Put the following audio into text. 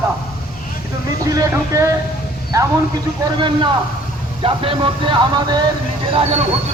কিন্তু মিছিলে ঢুকে এমন কিছু করবেন না যাতে মধ্যে আমাদের নিজেরা যেন।